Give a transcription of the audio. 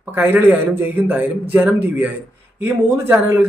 ഇപ്പോൾ കൈരളി ആയാലും ജയ്ഹിന്ദ് ആയാലും ജനം TV ആയാലും ഈ മൂന്ന് ചാനലുകൾക്ക്.